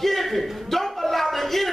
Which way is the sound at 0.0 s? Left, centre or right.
Centre.